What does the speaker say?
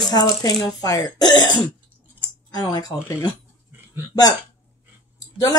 Jalapeno fire. I don't like jalapeno. But they're